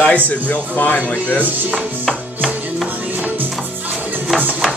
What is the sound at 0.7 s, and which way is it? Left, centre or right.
Speech, left.